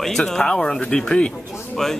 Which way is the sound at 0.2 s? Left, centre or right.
Centre.